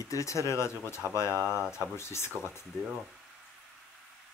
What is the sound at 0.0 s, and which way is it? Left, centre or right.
Speech, left.